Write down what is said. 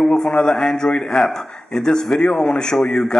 With another Android app. In this video, I want to show you guys.